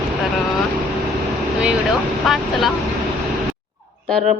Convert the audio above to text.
तर तुम्ही व्हिडिओ पाहत चला. तर.